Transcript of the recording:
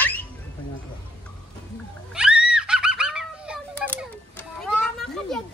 Kita makan ya.